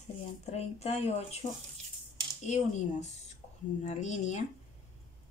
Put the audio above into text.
Serían 38 y unimos con una línea.